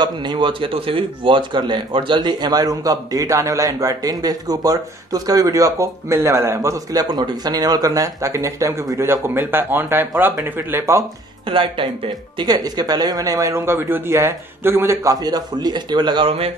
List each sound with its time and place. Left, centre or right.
0.0 s speech: right
9.0 s speech: right
11.4 s speech: right
12.4 s speech: right
15.0 s a man's voice: right